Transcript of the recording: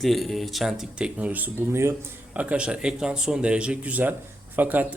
Çentik teknolojisi bulunuyor. Arkadaşlar, ekran son derece güzel. Fakat